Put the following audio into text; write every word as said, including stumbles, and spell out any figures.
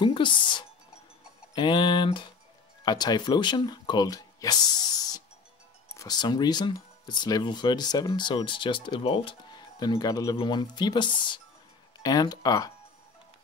Fungus, and a Typhlosion called Yes. For some reason, it's level thirty-seven, so it's just evolved. Then we got a level one Feebas, and a